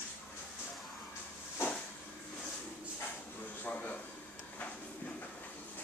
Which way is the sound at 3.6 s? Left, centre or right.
Left.